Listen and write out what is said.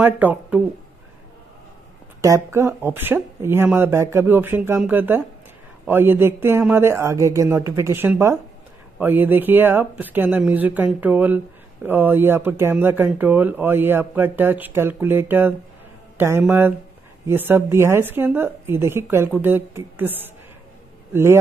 Talk to tap का option, ये हमारा बैक का भी ऑप्शन काम करता है। और ये देखते हैं हमारे आगे के नोटिफिकेशन बार। और ये देखिए आप, इसके अंदर म्यूज़िक कंट्रोल और ये आपका कैमरा कंट्रोल और ये आपका touch, calculator, timer, ये सब दिया है इसके अंदर। ये देखिए कैलकुलेटर किस ले।